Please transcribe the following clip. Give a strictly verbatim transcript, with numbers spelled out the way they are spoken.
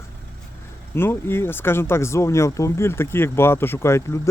Ну і, скажімо так, зовні автомобіль, такий, як багато шукають людей.